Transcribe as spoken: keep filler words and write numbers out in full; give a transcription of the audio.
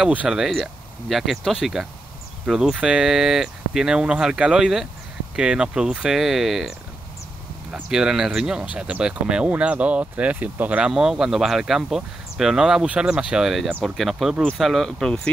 Abusar de ella, ya que es tóxica. Produce, tiene unos alcaloides que nos produce las piedras en el riñón. O sea, te puedes comer una, dos, tres, cientos gramos cuando vas al campo, pero no abusar demasiado de ella, porque nos puede producir, producir.